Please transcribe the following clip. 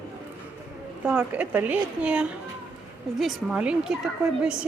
Так, это летние. Здесь маленький такой бассейн.